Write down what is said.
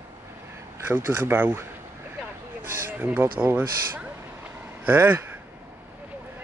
Grote gebouw. Zwembad, alles. Hè?